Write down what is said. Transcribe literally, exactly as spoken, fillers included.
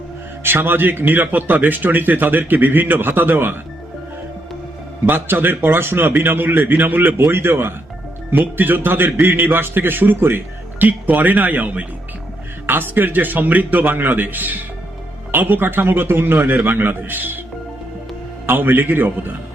সামাজিক নিরাপত্তা বেষ্টনীতে তাদেরকে বিভিন্ন ভাতা দেওয়া, বাচ্চাদের পড়াশোনা বিনামূল্যে, বিনামূল্যে বই দেওয়া, মুক্তিযোদ্ধাদের বীর নিবাস থেকে শুরু করে কি করে নাই আওয়ামী লীগ। আজকের যে সমৃদ্ধ বাংলাদেশ, অবকাঠামোগত উন্নয়নের বাংলাদেশ, আওয়ামী লীগেরই অবদান।